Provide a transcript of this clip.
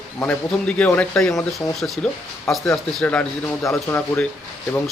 মানে প্রথম দিকে অনেকটাই আমাদের সমস্যা ছিল, আস্তে আস্তে সেটা নিজেদের মধ্যে আলোচনা করে এবং।